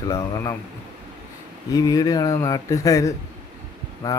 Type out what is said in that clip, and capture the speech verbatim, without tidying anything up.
കാരണം ഈ വീട് കാണാൻ നാട്ടുകാർ.